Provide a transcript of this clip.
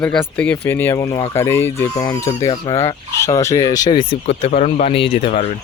আমাদের কাছ থেকে ফেনী এবং নোয়াখালী যে কোনো অঞ্চল থেকে আপনারা সরাসরি এসে রিসিভ করতে পারেন বা নিয়ে যেতে পারবেন।